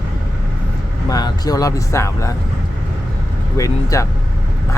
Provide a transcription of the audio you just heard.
มาเที่ยวรอบที่3แล้ว เว้นจาก